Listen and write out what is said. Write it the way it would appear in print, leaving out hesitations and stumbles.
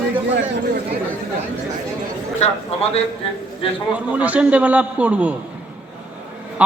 আচ্ছা, আমাদের যে সমস্ত ফর্মুলেশন ডেভেলপ করব।